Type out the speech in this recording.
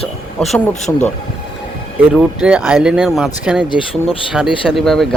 অসম্ভব সুন্দর। এই রুটে আইল্যান্ডের মাঝখানে যে সুন্দর সারি সারিভাবে।